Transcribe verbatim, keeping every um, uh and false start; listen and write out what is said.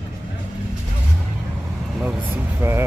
Another C five.